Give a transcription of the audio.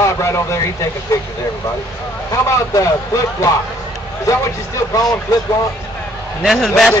Right over there, he's taking pictures of everybody. How about the flip-flops? Is that what you still call them, flip-flops? And this is the best.